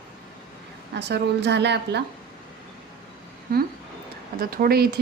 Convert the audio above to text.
असा रोल झाला आहे आपला. आता थोडे इथे.